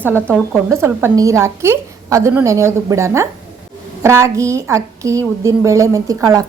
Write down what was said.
ಸಲ ತೊಳ್ಕೊಂಡು ಸ್ವಲ್ಪ ನೀರು ಹಾಕಿ ಅದನ್ನು ನೆನೆಯೋದಕ್ಕೆ ಬಿಡೋಣ. ರಾಗಿ, ಅಕ್ಕಿ, ಉದ್ದಿನಬೇಳೆ, ಮೆಂತಿಕಾಳು.